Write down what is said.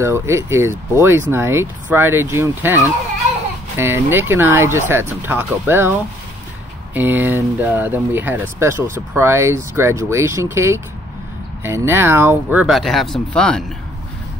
So it is boys' night, Friday, June 10th, and Nick and I just had some Taco Bell, and then we had a special surprise graduation cake, and now we're about to have some fun.